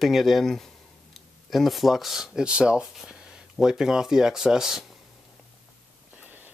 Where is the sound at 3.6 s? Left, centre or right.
Centre.